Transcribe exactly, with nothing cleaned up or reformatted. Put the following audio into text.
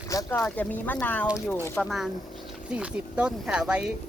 แล้วก็จะมีมะนาวอยู่ประมาณ สี่สิบ ต้นค่ะ ไว้